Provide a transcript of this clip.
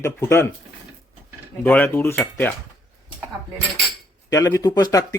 तर फुटन, डोळ्यात उडू शकत्या. कापलेले. त्याला बी तूपच टाकते.